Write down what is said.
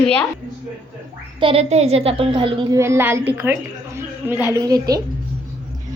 घेऊया. तर आता ह्याच्यात आपण घालून घेऊया लाल तिखट. मी घालून घेते.